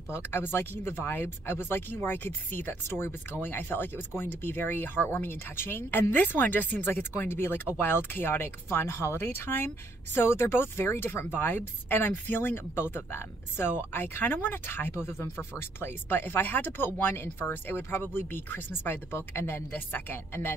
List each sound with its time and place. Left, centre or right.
0.1 s speech: left